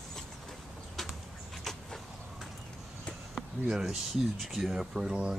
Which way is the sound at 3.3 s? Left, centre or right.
Centre.